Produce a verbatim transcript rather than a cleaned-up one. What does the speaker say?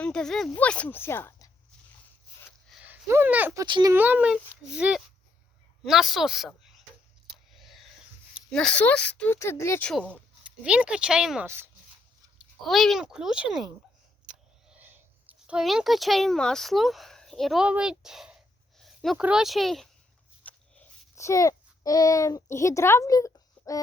М Т З вісімдесят. Ну, не, почнемо ми з насоса. Насос тут для чого? Він качає масло. Коли він включений, то він качає масло і робить. Ну, коротше, це е, гідравлік.